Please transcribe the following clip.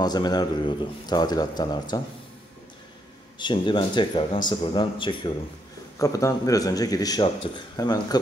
Malzemeler duruyordu tadilattan artan. Şimdi ben tekrardan sıfırdan çekiyorum. Kapıdan biraz önce giriş yaptık. Hemen kapı.